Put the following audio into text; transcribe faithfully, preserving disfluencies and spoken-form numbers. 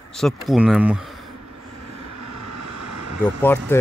Să punem deoparte.